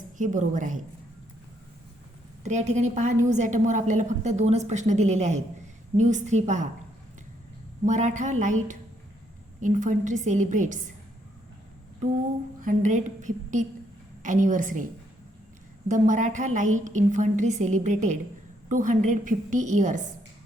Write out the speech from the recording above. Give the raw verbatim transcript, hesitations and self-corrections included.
हे बरोबर आहे. तर या ठिकाणी पहा, न्यूज ॲटमवर आपल्याला फक्त दोनच प्रश्न दिलेले आहेत. न्यूज थ्री पहा. Maratha Light Infantry celebrates two hundred fiftieth anniversary. The Maratha Light Infantry celebrated two hundred fifty years.